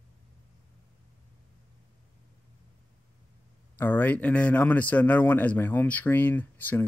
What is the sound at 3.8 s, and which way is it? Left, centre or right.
A man's voice, centre.